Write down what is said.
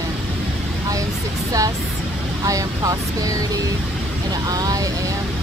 I am success, I am prosperity, and I am